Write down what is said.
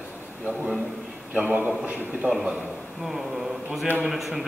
Yo o'yin jamoaga qo'shilib keta olmadimi? Ну, o'zi ham buni tushundi.